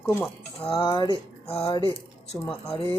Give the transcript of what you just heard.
குமா ஆடி ஆடி சும்மா அப்படியே.